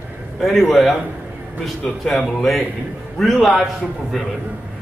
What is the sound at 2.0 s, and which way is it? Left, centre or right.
Speech, centre.